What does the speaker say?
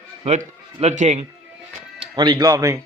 รถเชง มันอีกรอบหนึ่ง